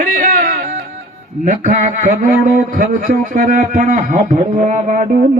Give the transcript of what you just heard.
નખા કરોડો ખર્ચો કરે પણ સાંભળવા વાળું.